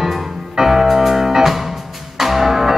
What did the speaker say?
(no speech)